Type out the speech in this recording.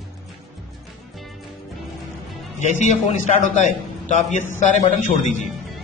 जैसे ही ये phone start होता है तो आप ये सारे बटन छोड़ दीजिए।